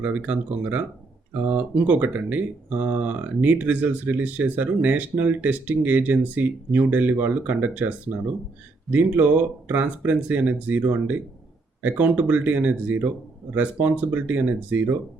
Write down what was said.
రవికాంత్ కొంగర. ఇంకొకటండి, neat results release చేశారు. National testing agency New Delhi వాళ్ళు కండక్ట్ చేస్తున్నారు. దీంట్లో ట్రాన్స్పరెన్సీ అనేది జీరో అండి, అకౌంటబిలిటీ అనేది జీరో, రెస్పాన్సిబిలిటీ అనేది జీరో.